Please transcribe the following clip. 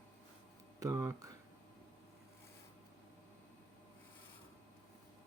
Так.